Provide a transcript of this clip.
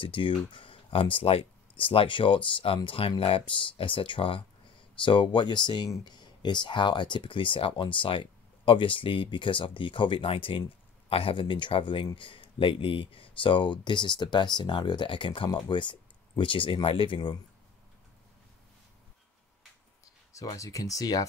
To do slide shots, time lapse, etc. So what you're seeing is how I typically set up on site. Obviously, because of the COVID-19, I haven't been traveling lately. So this is the best scenario that I can come up with, which is in my living room. So as you can see, I've